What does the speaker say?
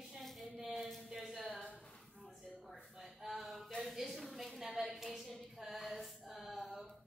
And then there's a, I don't want to say the word, but there's issues with making that medication because of